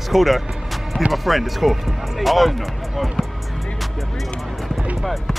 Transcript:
It's cool though. He's my friend, it's cool. Oh no. 85.